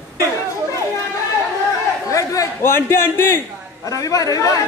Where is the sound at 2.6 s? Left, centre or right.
Left.